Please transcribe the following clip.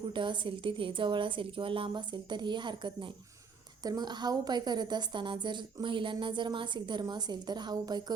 कुठं असेल तिथे जवळ असेल किंवा लांब असेल तरीही हरकत नाही. तर मग हा उपाय करत असताना जर महिलांना जर मासिक धर्म असेल तर हा उपाय करू.